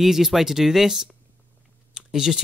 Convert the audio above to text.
The easiest way to do this is just